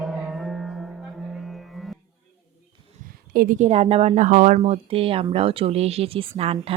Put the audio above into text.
এদিকে রান্নাবান্না হওয়ার মধ্যে আমরাও চলে এসেছি স্নান।